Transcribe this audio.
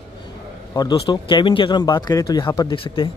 और दोस्तों कैबिन की अगर हम बात करें तो यहाँ पर देख सकते हैं।